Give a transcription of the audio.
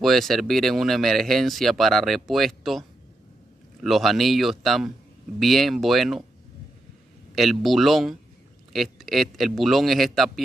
Puede servir en una emergencia para repuesto. Los anillos están bien buenos. El bulón es esta pieza.